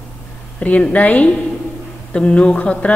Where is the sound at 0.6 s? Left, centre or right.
Left.